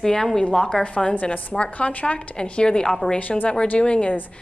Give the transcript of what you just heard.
We lock our funds in a smart contract, and here the operations that we're doing is